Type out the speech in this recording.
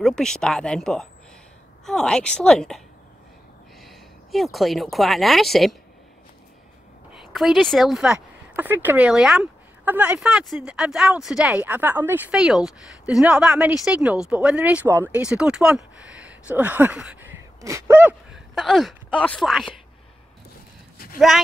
Rubbish by then, but oh, excellent. He'll clean up quite nice, him. Queen of Silver. I think I really am. In fact, I'm out today. I've on this field, there's not that many signals, but when there is one, it's a good one. So, oh, horsefly. Right.